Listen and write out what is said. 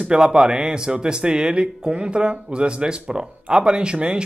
Pela aparência, eu testei ele contra os S10 Pro. Aparentemente,